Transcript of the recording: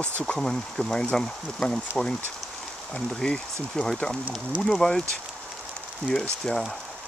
Rauszukommen. Gemeinsam mit meinem Freund André sind wir heute am Grunewald. Hier ist der